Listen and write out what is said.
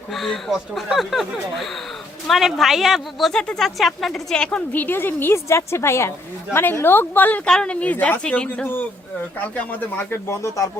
খুবই কষ্ট করে ভিডিও দিতে হয়। মানে ভাইয়া বোঝাতে চাচ্ছে আপনাদের যে এখন ভিডিও যে মিস যাচ্ছে ভাইয়ার, মানে লোক বলের কারণে মিস যাচ্ছে। কিন্তু কালকে আমাদের মার্কেট বন্ধ, তারপর।